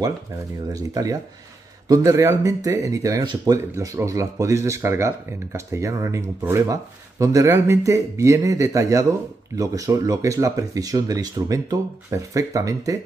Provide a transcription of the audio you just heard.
Me ha venido desde Italia, donde realmente en italiano se puede, os las podéis descargar, en castellano no hay ningún problema, donde realmente viene detallado lo que es la precisión del instrumento perfectamente.